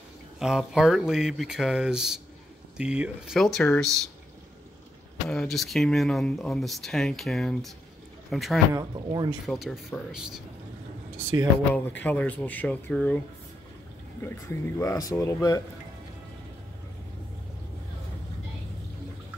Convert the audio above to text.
Partly because the filters just came in on this tank, and I'm trying out the orange filter first to see how well the colors will show through. I'm gonna clean the glass a little bit.